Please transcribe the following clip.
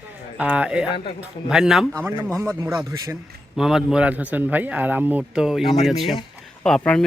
ভাইয়ের নাম? আমার নাম মোহাম্মদ মুরাদ হোসেন। মোহাম্মদ মুরাদ হোসেন ভাই। আর আম্মুর তো ইনি হচ্ছে, ও আপনার।